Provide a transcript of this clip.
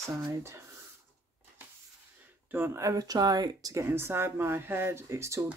Side. Don't ever try to get inside my head. It's too